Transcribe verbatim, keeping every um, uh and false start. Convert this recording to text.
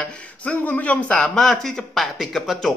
ซึ่งคุณผู้ชมสามารถที่จะแปะติดกับกระจก